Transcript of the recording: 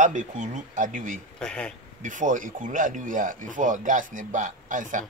Abɛcool ade wei before ecool ade wei a, before gas ne ba ansa.